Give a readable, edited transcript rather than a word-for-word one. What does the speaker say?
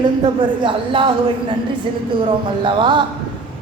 எழுந்த பிறகு அல்லாஹுவை நன்றி செலுத்துகிறோம் அல்லவா?